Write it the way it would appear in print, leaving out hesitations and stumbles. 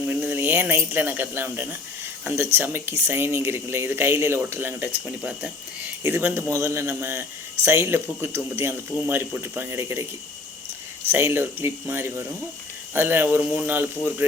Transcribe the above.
மின்னுதில் ஏன் நைட்டில் நான் கட்டலாம்ன்றேன்னா, அந்த சமைக்கி சைனிங் இருக்குல்ல, இது கையில் ஒட்டலாங்க டச் பண்ணி பார்த்தேன். இது வந்து முதல்ல நம்ம சைடில் பூ குத்தும் பற்றி அந்த பூ மாதிரி போட்டிருப்பாங்க இடைக்கிடைக்கு. சைடில் ஒரு கிளிப் மாதிரி வரும். அதில் ஒரு 3-4 பூ இருக்கிற.